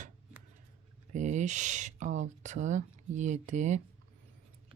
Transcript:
5, 6, 7.